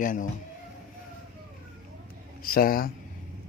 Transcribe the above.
Yan oh. Sa